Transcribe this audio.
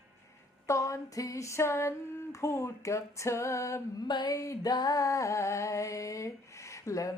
ตอนที่ฉันพูดกับเธอไม่ได้ และ